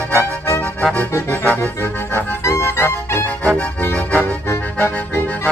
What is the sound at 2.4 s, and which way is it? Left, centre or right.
Music, left.